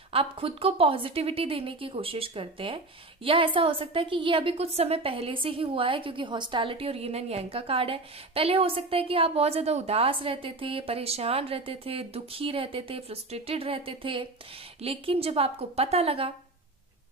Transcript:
आप खुद को पॉजिटिविटी देने की कोशिश करते हैं, या ऐसा हो सकता है कि ये अभी कुछ समय पहले से ही हुआ है, क्योंकि हॉस्टिलिटी और यिन एंड यांग का कार्ड है। पहले हो सकता है कि आप बहुत ज्यादा उदास रहते थे, परेशान रहते थे, दुखी रहते थे, फ्रस्ट्रेटेड रहते थे, लेकिन जब आपको पता लगा।